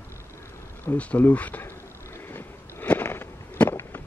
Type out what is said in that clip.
Aus der Luft.